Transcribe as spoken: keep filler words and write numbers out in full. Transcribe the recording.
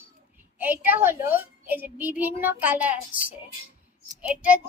এটা হলো এই যে বিভিন্ন কালার আছে এটা।